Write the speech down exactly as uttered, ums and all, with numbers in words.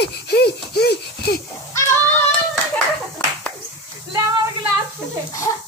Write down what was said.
ले मोर गिलास।